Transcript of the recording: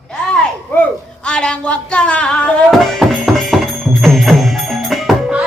டேய், ஓ. அடங்கொக்கா.